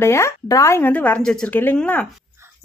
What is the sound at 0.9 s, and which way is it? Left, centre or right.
Speech, left.